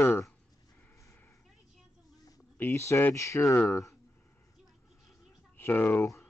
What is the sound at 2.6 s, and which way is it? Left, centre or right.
Speech, left.